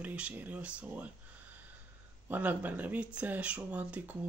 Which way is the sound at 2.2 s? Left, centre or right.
Right.